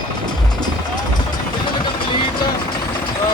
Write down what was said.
Complete.